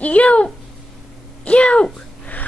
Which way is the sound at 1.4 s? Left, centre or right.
Left.